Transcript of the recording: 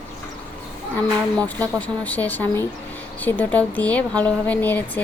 আমার মশলা কষানো শেষ, আমি সিদ্ধটাও দিয়ে ভালোভাবে নেড়েছে।